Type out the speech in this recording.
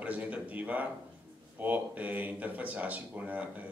Rappresentativa può interfacciarsi con